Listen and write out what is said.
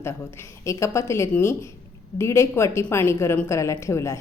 आहोत. एका पातेल्यात मी 1.5 एक वाटी पाणी गरम करायला ठेवलं आहे.